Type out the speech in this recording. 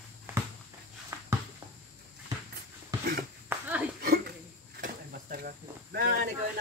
Ay, basta.